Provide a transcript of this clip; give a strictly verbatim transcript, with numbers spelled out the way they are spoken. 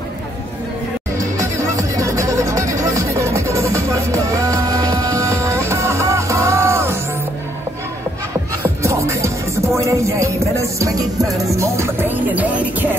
Talk is a boy named.